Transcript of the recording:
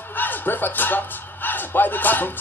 Press a trigger, buy the coffin.